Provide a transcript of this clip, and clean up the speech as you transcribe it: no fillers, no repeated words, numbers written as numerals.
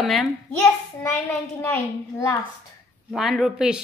Ma'am. Yes, 999 last. 1 rupees.